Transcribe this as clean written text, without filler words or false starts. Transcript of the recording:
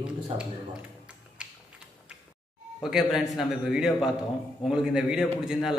சாப்பிடுவோம். Okay friends, நம்ம இப்போ வீடியோ பார்த்தோம். உங்களுக்கு இந்த வீடியோ பிடிச்சிருந்தா.